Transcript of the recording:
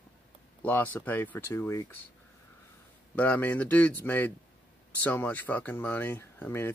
Loss of pay for 2 weeks. But I mean, the dude's made so much fucking money. I mean, if